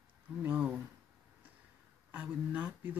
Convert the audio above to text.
No, I would not be the